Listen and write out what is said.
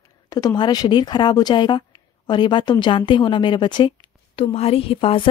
तो तुम्हारा शरीर खराब हो जाएगा, और ये बात तुम जानते हो ना मेरे बच्चे। तुम्हारी हिफाजत।